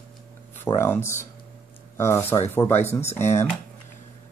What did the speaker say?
4 ounce, sorry, 4 Bisons, and